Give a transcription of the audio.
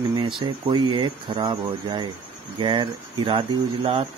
इनमें से कोई एक खराब हो जाए, गैर इरादी उजलात।